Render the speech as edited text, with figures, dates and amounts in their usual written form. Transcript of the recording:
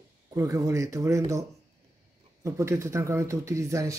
Quello che volete, volendo lo potete tranquillamente utilizzare.